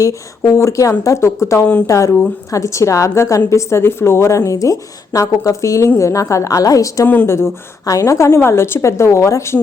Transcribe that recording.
ఊరికే అంతా తొక్కుతూ ఉంటారు, అది చిరాగ్గా కనిపిస్తుంది ఫ్లోర్ అనేది. నాకు ఒక ఫీలింగ్, నాకు అది అలా ఇష్టం ఉండదు. అయినా కానీ వాళ్ళు వచ్చి పెద్ద ఓవర్ యాక్షన్.